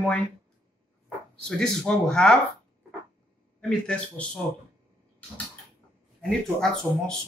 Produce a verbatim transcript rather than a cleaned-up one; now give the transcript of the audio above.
Moi. So this is what we have. Let me test for salt. I need to add some more salt.